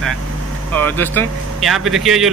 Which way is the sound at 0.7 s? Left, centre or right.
Centre.